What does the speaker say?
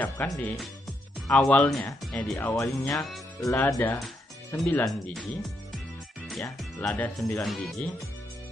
Siapkan di awalnya, di awalnya lada 9 biji ya, lada 9 biji.